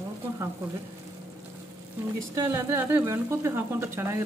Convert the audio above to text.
ನೋಡ್ಕೊಂಡು ಹಾಕ್ಕೊಳ್ಳಿ. ನಿಮ್ಗೆ ಇಷ್ಟ ಇಲ್ಲ ಅಂದರೆ, ಆದರೆ ಒಣಕೊಬ್ಬರಿ ಹಾಕ್ಕೊಂಡ್ರೆ ಚೆನ್ನಾಗಿರುತ್ತೆ.